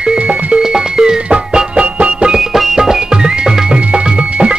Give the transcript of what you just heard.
(no speech)